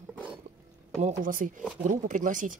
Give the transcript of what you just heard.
Могу вас и группу пригласить.